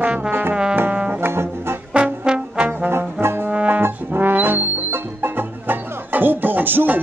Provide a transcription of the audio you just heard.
Oh, bonjour.